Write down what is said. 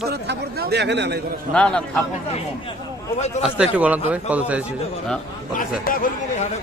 না না, থাপড়। আস্তে একটু বলেন তো ভাই, কত চাইছে? হ্যাঁ। কত চাই?